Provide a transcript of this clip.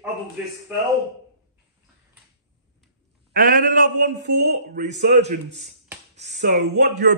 Other disc fell. And another one for Resurgence. So what you're